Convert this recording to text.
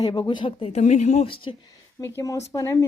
हे बघू शकता, इथं मिनी माऊसचे, मिकी माऊस पण आहे.